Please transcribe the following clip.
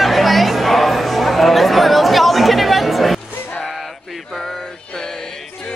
Let's get all the kindergartens. Happy birthday.